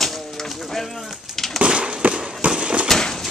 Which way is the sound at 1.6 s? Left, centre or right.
Right.